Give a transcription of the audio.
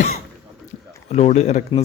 Load ഇറക്കുന്ന.